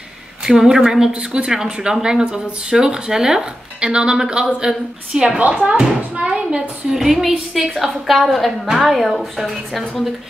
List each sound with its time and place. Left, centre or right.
0.5 s a woman's voice: centre
6.9 s a woman's voice: centre